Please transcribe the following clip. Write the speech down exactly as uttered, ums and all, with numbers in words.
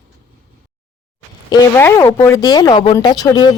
এবার ওপর দিয়ে লবণটা ছড়িয়ে।